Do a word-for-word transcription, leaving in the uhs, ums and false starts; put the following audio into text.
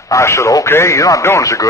I said, okay, you're not doing so good.